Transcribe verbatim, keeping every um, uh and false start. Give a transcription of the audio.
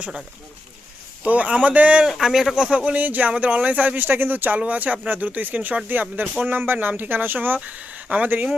টাকা। তো আমাদের আমি একটা কথা বলি যে আমাদের অনলাইন সার্ভিসটা কিন্তু চালু আছে। আপনারা দ্রুত স্ক্রিনশট দিয়ে আপনাদের ফোন নাম্বার, নাম, ঠিকানা সহ আমাদের ইমো।